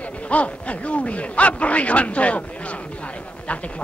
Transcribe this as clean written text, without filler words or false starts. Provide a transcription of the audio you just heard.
Oh, è lui! Ah, brigante! Lasciatemi fare, date qua.